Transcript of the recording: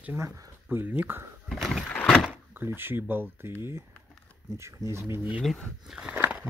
Пыльник, ключи, болты, ничего не изменили.